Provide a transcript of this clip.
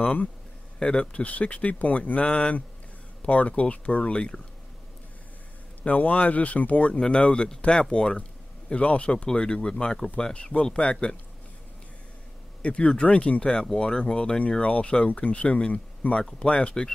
Had up to 60.9 particles per liter. Now, why is this important to know that the tap water is also polluted with microplastics? Well, the fact that if you're drinking tap water, well, then you're also consuming microplastics.